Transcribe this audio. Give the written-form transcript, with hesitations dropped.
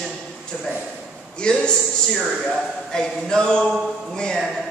To make. Is Syria a no-win?